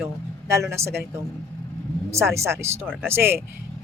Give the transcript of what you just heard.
lalo na sa ganitong sari-sari store. Kasi